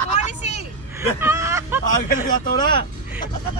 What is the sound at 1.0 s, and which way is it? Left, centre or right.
Speech, centre.